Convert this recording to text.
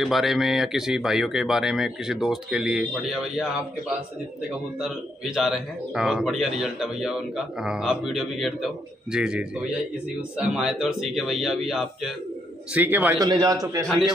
बारे में या किसी भाइयों के बारे में, किसी दोस्त के लिए? बढ़िया भैया, आपके पास से जितने कबूतर भी जा रहे हैं, बहुत बढ़िया रिजल्ट है भैया उनका। आप वीडियो भी घेरते हो। जी जी जी। तो भैया इसी उत्साह में आए थे और सीके भैया भी आपके सीके भाई तो ले जा चुके हैं। सीके।